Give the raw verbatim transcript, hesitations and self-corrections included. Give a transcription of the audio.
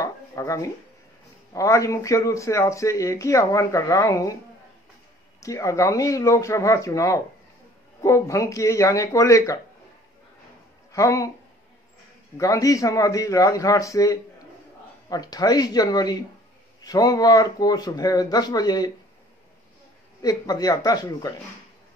आगामी आज मुख्य रूप से आपसे एक ही आह्वान कर रहा हूं कि आगामी लोकसभा चुनाव को भंग किए जाने को लेकर हम गांधी समाधि राजघाट से अट्ठाईस जनवरी सोमवार को सुबह दस बजे एक पदयात्रा शुरू करें।